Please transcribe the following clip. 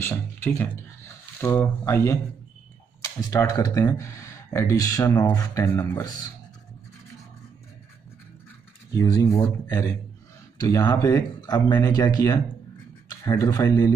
ठीक है, तो आइए स्टार्ट करते हैं addition of 10 numbers using what array. तो यहाँ पे अब मैंने क्या किया, हेडर फाइल ले ली।